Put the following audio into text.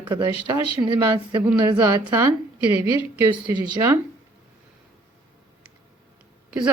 Arkadaşlar, şimdi ben size bunları zaten birebir göstereceğim. Güzel.